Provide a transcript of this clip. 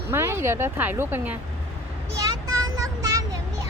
ไม่เดี๋ยวเราถ่ายรูปกันไง เดี๋ยวตอนลงน้ำเดี๋ยวมี